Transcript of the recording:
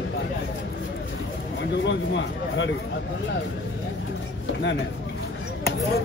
அவன் சொல்லுவான் சும்மா விளையாடுக்கு. என்னண்ணே?